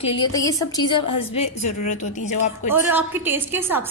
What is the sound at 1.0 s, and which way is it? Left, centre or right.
Speech, left.